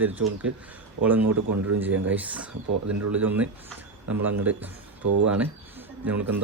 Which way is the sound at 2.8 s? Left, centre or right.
Right.